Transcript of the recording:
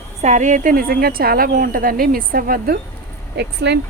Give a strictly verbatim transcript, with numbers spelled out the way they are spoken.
శారీ అయితే నిజంగా చాలా బాగుంటుందండి, మిస్ అవ్వద్దు. ఎక్సలెంట్.